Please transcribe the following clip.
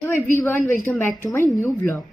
Hello everyone, welcome back to my new vlog.